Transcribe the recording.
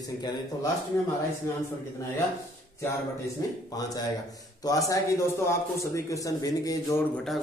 संख्या नहीं। तो लास्ट में हमारा इसमें आंसर कितना आएगा, 4/5 आएगा। तो आशा है कि दोस्तों आपको सभी क्वेश्चन भिन्न के जोड़ घटा।